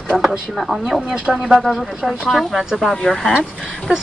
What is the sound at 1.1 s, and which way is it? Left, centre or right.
Speech, right.